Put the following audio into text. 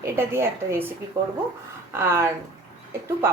এটা দিয়ে একটা রেসিপি করব। আর একটু।